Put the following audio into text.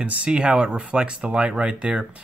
Can see how it reflects the light right there.